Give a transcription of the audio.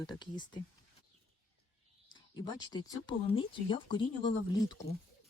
Так їсти. І бачите, цю полуницю я вкорінювала влітку.